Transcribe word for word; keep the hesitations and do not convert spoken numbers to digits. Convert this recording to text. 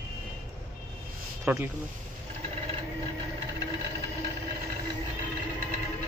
Throttle करना।